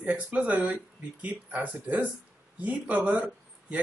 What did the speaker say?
X plus iy we keep as it is. E power